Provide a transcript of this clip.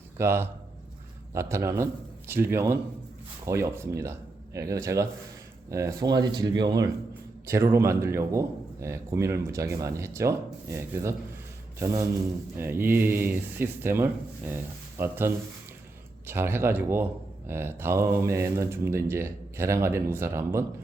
나타나는 질병은 거의 없습니다. 그래서 제가 송아지 질병을 제로로 만들려고 고민을 무지하게 많이 했죠. 그래서 저는 이 시스템을 어떤 잘 해가지고 다음에는 좀 더 이제 개량화된 우사를 한번.